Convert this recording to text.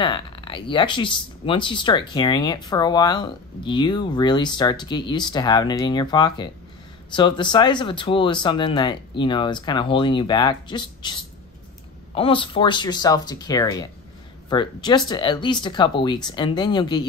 You actually, once you start carrying it for a while, you really start to get used to having it in your pocket. So if the size of a tool is something that, you know, is kind of holding you back, just almost force yourself to carry it for just at least a couple weeks, and then you'll get